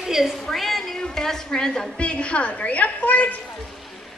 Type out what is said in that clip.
His brand new best friend a big hug. Are you up for it?